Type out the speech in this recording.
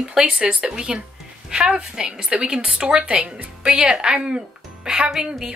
Places that we can have things, that we can store things, but yet I'm having the